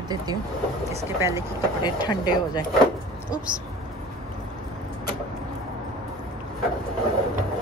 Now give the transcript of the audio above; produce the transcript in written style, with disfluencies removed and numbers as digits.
देती हूँ इसके पहले कि कपड़े ठंडे हो जाए। उप्स।